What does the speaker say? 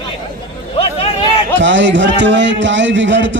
काय घडतोय, काय बिघडतोय?